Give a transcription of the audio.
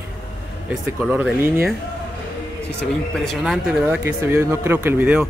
Este color de línea. Sí se ve impresionante, de verdad que este video, no creo que el video